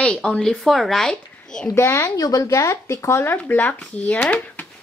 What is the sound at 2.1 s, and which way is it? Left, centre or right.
Speech, left.